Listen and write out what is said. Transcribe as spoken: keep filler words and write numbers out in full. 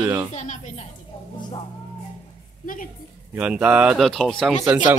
是啊。在那边来的，我不知道。那个。你看大家的头上、身上。